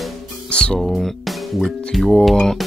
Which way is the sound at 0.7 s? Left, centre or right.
Centre.